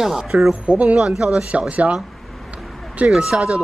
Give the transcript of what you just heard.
这是活蹦乱跳的小虾，这个虾叫做。